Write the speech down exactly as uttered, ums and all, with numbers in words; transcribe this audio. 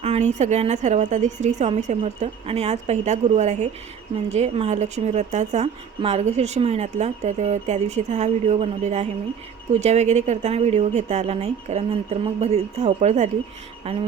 आणि सगळ्यांना सर्वात आधी श्री स्वामी समर्थ. आणि आज पहिला गुरुवार आहे, म्हणजे महालक्ष्मी व्रताचा मार्गशीर्ष महिन्यातला. तर त्या दिवशीचा हा व्हिडिओ बनवलेला आहे मी. पूजा वगैरे करताना व्हिडिओ घेता आला नाही, कारण नंतर मग बरीच धावपळ झाली आणि.